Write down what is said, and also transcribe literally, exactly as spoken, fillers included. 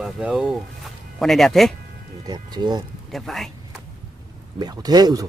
Đâu. Con này đẹp thế. Đẹp chưa? Đẹp vãi. Béo thế.